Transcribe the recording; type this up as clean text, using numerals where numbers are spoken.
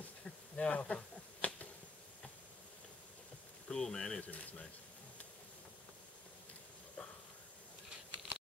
No. Put a little mayonnaise in, it's nice.